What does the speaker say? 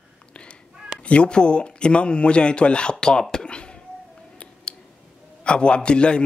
Yupo imamu mmoja anaitwa Al-Hattab Abu Abdullah.